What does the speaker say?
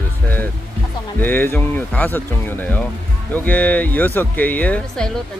셋, 네 종류, 다섯 종류네요. 요게 여섯 개에.